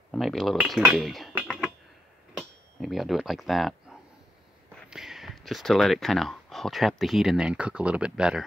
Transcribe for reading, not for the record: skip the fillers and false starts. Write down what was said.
That might be a little too big. Maybe I'll do it like that. Just to let it kind of trap the heat in there and cook a little bit better.